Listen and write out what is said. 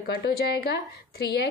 Cut हो जाएगा, 3x।